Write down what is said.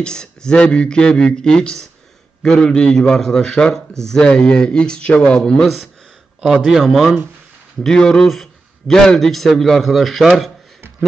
X, Z büyük Y büyük X. Görüldüğü gibi arkadaşlar Z, Y, X cevabımız Adıyaman diyoruz. Geldik sevgili arkadaşlar.